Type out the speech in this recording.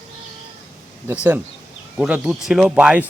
দেখছেন, গোটা দুধ ছিল 22।